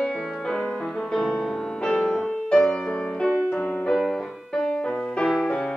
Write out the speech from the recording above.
(no speech)